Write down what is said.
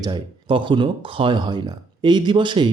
যায়, কখনো ক্ষয় হয় না। এই দিবসেই।